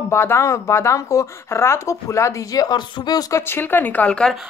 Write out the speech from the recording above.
बादाम को रात को फुला दीजिए और सुबह उसका छिलका निकालकर।